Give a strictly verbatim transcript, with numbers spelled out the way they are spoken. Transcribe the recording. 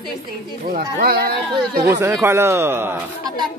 来来来，姑姑生日快乐！